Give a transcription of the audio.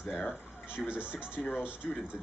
There. She was a 16-year-old student.